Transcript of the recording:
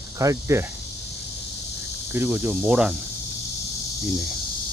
갈대, 그리고 저 모란 있네요.